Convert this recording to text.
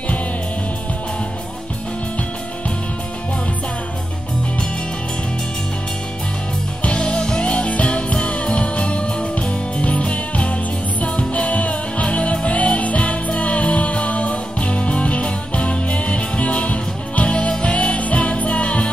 Yeah. One time. Under the bridge downtown is where I drew something. Under the bridge downtown, I could not get enough. Under the bridge downtown.